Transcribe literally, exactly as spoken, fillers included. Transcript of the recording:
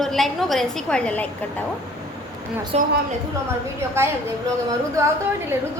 Like ન કરે, શીખવાડજે like કરતા હો. સોહમ ને થુલો મારો વિડીયો કાયમ છે બ્લોગ, એમાં રુદુ આવતો હોય ને એટલે રુદુ.